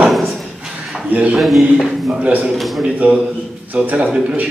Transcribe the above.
Jeżeli profesor pozwoli, to teraz bym prosił.